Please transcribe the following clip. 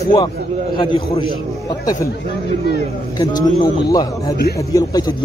Fois غادي يخرج الطفل، كنتمنوا من الله هذه الوقيته.